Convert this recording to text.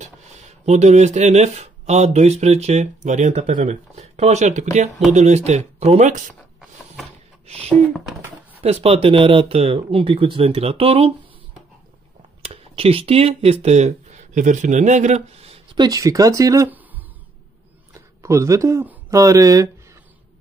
Modelul este NF A12, varianta PWM. Cam așa arată cutia. Modelul este Chromax și pe spate ne arată un picuț ventilatorul. Ce știe, este pe versiunea neagră. Specificațiile, pot vedea, are